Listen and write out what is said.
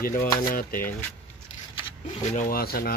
Ginawa natin, binawasan.